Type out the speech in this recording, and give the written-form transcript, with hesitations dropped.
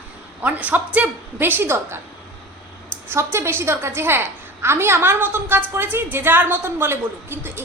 সবচেয়ে বেশি দরকার, সবচেয়ে বেশি দরকার যে হ্যাঁ, আমি আমার মতন কাজ করেছি, যে যার মতন বলে বলুক, কিন্তু।